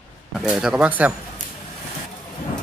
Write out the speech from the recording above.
Để cho các bác xem.